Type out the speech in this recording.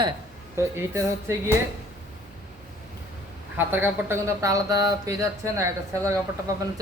হ্যাঁ, তো এইটার হচ্ছে গিয়ে হাতার কাপড়টা কিন্তু আপনি আলাদা পেয়ে যাচ্ছেন, আর এটা সেলোয়ার কাপড়টা পাবেন হচ্ছে।